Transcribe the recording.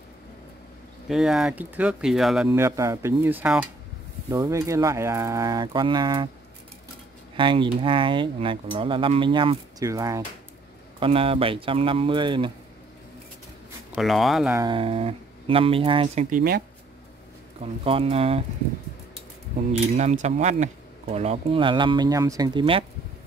Cái kích thước thì lần lượt tính như sau. Đối với cái loại con 2200 ấy, này của nó là 55 chiều dài. Con 750 này của nó là 52 cm. Còn con 1500W này của nó cũng là 55 cm.